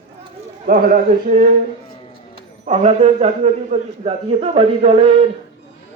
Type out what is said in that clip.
বাংলাদেশে বাংলাদেশ জাতীয়তাবাদী দলের।